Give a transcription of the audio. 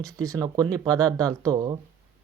తీసిన కొన్ని పదార్థాలతో.